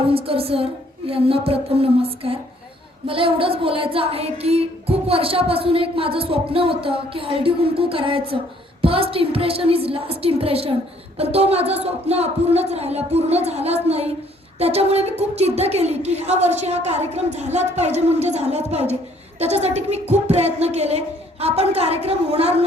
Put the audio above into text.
Walunjkar sir यांना प्रथम नमस्कार. मला एवढंच बोलायचं आहे की खूप वर्षापासून एक माझं स्वप्न होतं की हळदी कुंकू करायचं. First impression is last impression. पण तो माझं स्वप्न अपूर्णच राहिला, पूर्ण झालाच नाही. त्याच्यामुळे मी खूप जिद्द केली की ह्या वर्षी हा कार्यक्रम झालाच पाहिजे म्हणजे झालाच पाहिजे. त्याच्यासाठी मी खूप प्रयत्न केले. हा पण कार्यक्रम होणार.